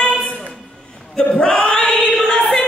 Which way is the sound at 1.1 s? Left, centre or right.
Left.